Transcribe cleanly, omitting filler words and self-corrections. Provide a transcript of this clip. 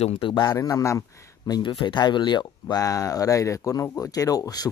Dùng từ 3 đến 5 năm mình phải thay vật liệu. Và ở đây để có nó có chế độ sụp.